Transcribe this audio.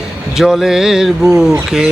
জলের বুকে।